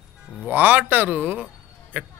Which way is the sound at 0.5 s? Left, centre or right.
Right.